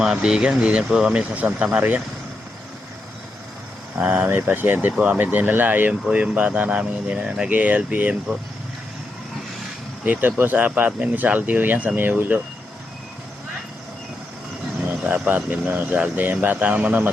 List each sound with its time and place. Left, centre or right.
0.0 s speech: centre
3.9 s speech: right
10.0 s speech: right
14.8 s a sound: right
15.4 s speech: right